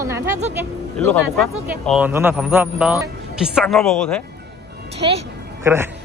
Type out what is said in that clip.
나 사줄게. 일로 가볼까? 사줄게. 어, 누나 감사합니다. 비싼 거 먹어도 돼? 돼. 그래.